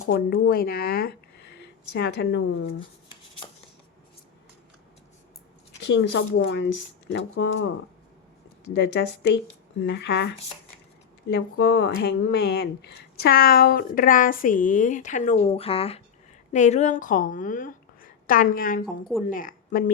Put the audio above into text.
คลด้วยนะ ชาวธนู King of Wands แล้วก็ The Justice นะคะ แล้วก็ Hangman ชาวราศีธนูคะ ในเรื่องของ การงานของคุณเนี่ยมันมี